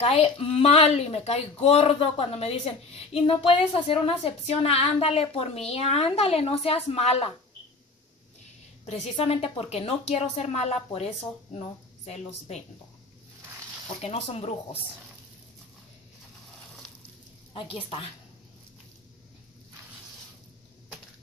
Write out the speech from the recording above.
Cae mal y me cae gordo cuando me dicen, y no puedes hacer una excepción, ándale por mí, ándale, no seas mala. Precisamente porque no quiero ser mala, por eso no se los vendo. Porque no son brujos. Aquí está.